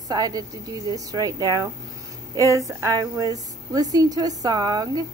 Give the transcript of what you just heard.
Decided to do this right now is I was listening to a song.